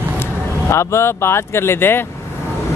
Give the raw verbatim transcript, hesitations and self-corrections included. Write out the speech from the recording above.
अब बात कर लेते हैं।